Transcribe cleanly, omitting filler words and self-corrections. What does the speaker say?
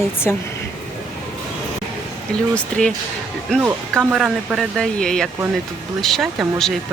Люстрі. Ну, камера не передає, як вони тут блищать, а може, і